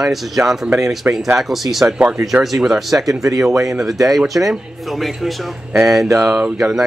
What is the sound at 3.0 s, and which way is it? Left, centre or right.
Speech, right.